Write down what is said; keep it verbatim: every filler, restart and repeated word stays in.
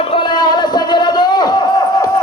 ఆలస్యం చేయరాదు.